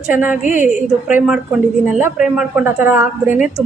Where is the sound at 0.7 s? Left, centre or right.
Centre.